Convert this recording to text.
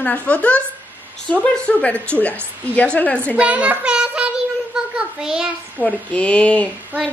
Unas fotos súper, súper chulas. Y ya os las enseñaremos. Bueno, pero salieron un poco feas. ¿Por qué?